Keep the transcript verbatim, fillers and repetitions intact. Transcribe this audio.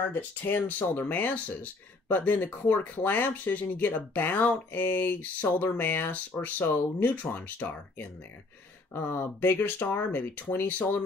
That's ten solar masses, but then the core collapses and you get about a solar mass or so neutron star in there. Uh, bigger star, maybe twenty solar